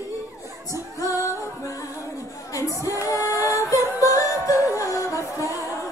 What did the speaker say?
To go around and tell them of the love I found.